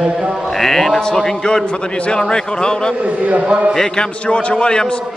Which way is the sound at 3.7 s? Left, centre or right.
Centre.